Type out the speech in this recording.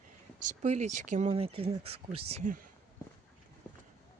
Шпилечки, можна йти на екскурсію.